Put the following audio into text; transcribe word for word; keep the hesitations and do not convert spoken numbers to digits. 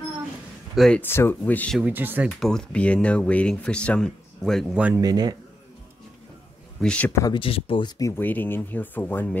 Wait, so wait, should we just like both be in there waiting for some, like one minute? We should probably just both be waiting in here for one minute.